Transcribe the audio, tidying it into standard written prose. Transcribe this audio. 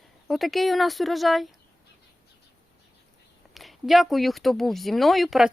Отакий у нас урожай. Дякую, хто був зі мною.